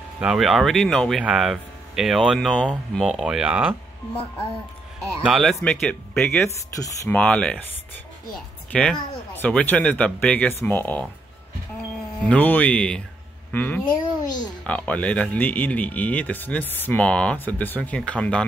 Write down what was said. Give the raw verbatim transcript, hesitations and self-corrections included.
Now we already know we have ʻeono moʻo, yeah? Moʻo. Now let's make it biggest to smallest. Yes. Okay? Smallest. So which one is the biggest moʻo? Um, Nui. Hmm? Nui. ʻAʻole, that's liʻiliʻi. This one is small, so this one can come down.